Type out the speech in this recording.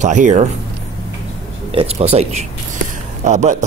Here, x plus h. But the